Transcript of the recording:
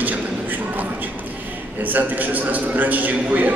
Życia będą ślubować. Za tych 16 braci dziękuję.